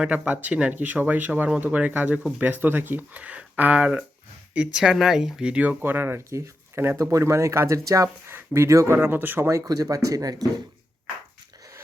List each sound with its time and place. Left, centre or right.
0.1 s speech: right
5.5 s speech: right
5.8 s speech: right
7.0 s speech: right
8.5 s speech: right
9.0 s speech: right
9.6 s speech: right